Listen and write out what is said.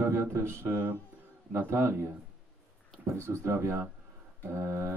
Uzdrawia też Natalię. Pan Jezus uzdrawia.